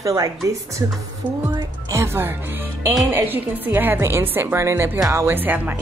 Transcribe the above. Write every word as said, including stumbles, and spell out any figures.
Feel like this took forever. And as you can see, I have an incense burning up here. I always have my